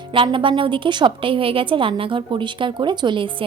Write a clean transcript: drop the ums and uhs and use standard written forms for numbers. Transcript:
রান্নাবান্না ওদিকে সবটাই হয়ে গেছে, রান্নাঘর পরিষ্কার করে চলে এসেছি।